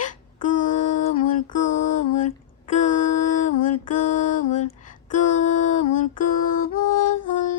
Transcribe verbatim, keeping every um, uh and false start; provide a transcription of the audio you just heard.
꾸물 꾸물 꾸물 꾸물 꾸물 꾸물.